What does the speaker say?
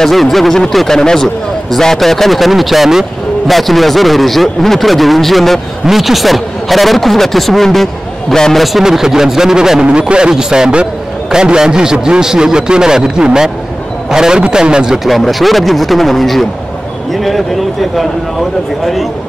Inzego z'umutekano nazo zahataye akanya kanini cyane, nta kintu yazorohereje. Nk'umuturage winjiyemo n'icyo usaba? Hari abari kuvuga ati: "Ese ubundi bwamurasemo bikagira nzira niba bamumenye ko ari igisambo kandi yangije byinshi, yateye n'abantu ibyuma?" Hari abari gutanga umwanzuro ati bamurashe. Wowe urabyumva ute nk'umuntu winjiyemo? Nyine urebye n'umutekano nta order zihari.